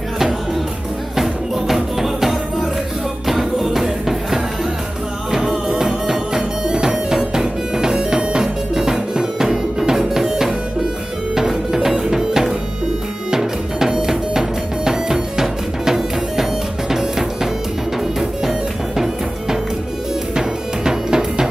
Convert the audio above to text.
বাবা তোমার দরবারে সব পাগলের খেলা।